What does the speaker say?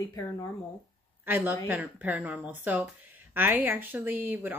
Paranormal. I love paranormal. So I actually would